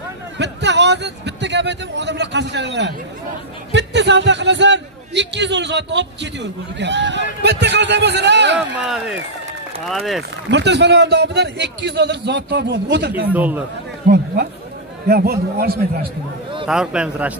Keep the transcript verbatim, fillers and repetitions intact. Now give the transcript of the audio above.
Bitta hozir bitta gap aytaman, odamlar qarsak chalaveradi. Bitta salto qilasan, ikki yuz dollar zotni olib ketaver bo'ldi gap. Bitta qarsak bo'lsin, ha. Молодец. Молодец. Murtoz polvon nomidan ikki yuz dollar zotni olib bo'ldi. O'tir. ikki yuz dollar. Bo'ldi, ha? Ya bo'ldi, olishmaydi Rashid. Tabriklaymiz, Rashid.